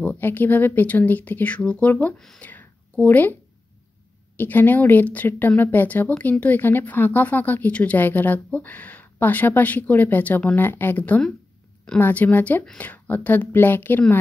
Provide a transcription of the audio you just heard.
একইভাবে পেছন দিক থেকে শুরু করব, করে এখানেও রেড থ্রেডটা আমরা পেঁচাবো, কিন্তু এখানে ফাঁকা ফাঁকা কিছু জায়গা রাখবো, পাশাপাশি করে পেঁচাবো না, একদম মাঝে মাঝে, অর্থাৎ ব্ল্যাকের।